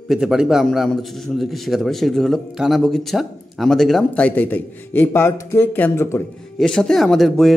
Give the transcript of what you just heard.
পেতে পারি বা আমরা আমাদের ছোটো ছোটদেরকে শেখাতে পারি, সেগুলি হলো কানা বগিচ্ছা, আমাদের গ্রাম, তাই তাই তাই। এই পার্টকে কেন্দ্র করে এর সাথে আমাদের বইয়ের।